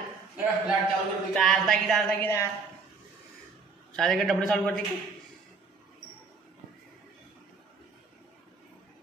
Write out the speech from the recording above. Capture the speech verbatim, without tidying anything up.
Light चालू करते. चालता की चालता की चालेल का? डबडे चालू करते की.